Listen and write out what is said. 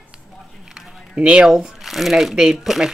Nails. I mean, they put my